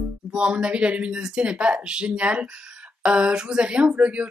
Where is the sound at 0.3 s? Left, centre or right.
Centre.